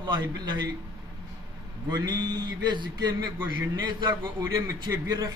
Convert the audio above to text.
Wellahî billahî got nîvê zikê min got ji nêza got ûrê min çê bî.